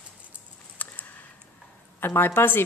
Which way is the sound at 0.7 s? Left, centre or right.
Left.